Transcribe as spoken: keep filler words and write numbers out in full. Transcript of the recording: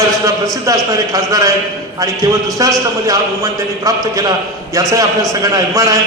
सुद्धा प्रसिद्ध असणारे खासदार आहेत आणि केवळ दुसऱ्याच मध्ये हा बहुमान त्यांनी प्राप्त केला, याचाही आपल्या सगळ्यांना अभिमान आहे.